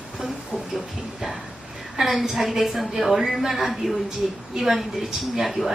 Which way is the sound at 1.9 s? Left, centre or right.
Centre.